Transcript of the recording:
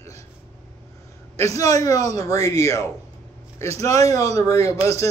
It's not even on the radio. It's not even on the radio, but it's